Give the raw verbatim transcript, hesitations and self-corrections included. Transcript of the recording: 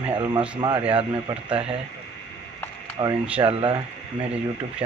है अलमज़मा, रियाद में पढ़ता है। और इंशाअल्लाह मेरे यूट्यूब।